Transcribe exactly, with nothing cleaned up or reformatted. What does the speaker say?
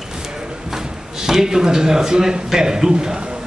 Siete una generazione perduta.